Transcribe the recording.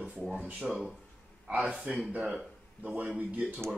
Before on the show, I think that the way we get to where